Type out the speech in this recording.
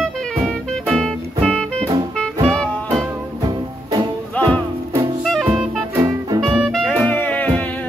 Love, oh love.